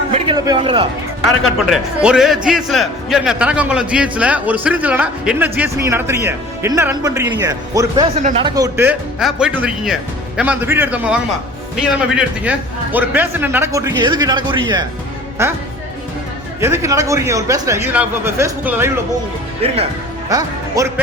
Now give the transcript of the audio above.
மெடிக்கல்ல போய் வாங்குறதா? நான் ரெக்கார்ட் பண்றேன். ஒரு ஜிஎஸ்ல இங்க தனக்கன்குளம் ஜிஹெச்ல ஒரு சிரிஞ்சு இல்லைனா என்ன ஜிஎஸ் நீங்க நடத்துறீங்க? என்ன ரன் பண்றீங்க நீங்க? ஒரு பேஷண்ட்டை நடக்க விட்டு போயிட்டு வந்திருக்கீங்க. ஏமா அந்த வீடியோ எடுத்தம்மா, வாங்கம்மா. நீங்க தான் வீடியோ எடுத்தீங்க. ஒரு பேஷண்ட்டை நடக்க விட்டுறீங்க, எதுக்கு நடக்க விடுறீங்க? எதுக்கு நடக்க விடுறீங்க ஒரு பேஷண்ட்? இது நான் ஃபேஸ்புக்ல லைவ்ல போகும், இருங்க. ஒரு.